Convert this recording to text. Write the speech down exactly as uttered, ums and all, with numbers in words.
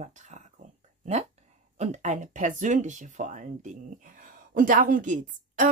Übertragung, ne? Und eine persönliche vor allen Dingen. Und darum geht's.